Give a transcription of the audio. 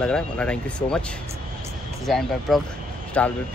लग रहा है। बोला thank you so much. Design by Prabh, style.